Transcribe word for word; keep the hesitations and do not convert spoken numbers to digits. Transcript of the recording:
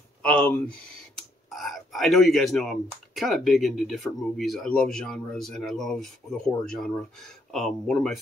Um, I, I know you guys know I'm kind of big into different movies. I love genres and I love the horror genre. Um, one of my